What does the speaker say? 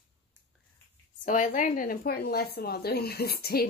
So I learned an important lesson while doing this table.